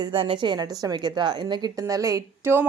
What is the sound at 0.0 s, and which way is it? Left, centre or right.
A woman's voice, right.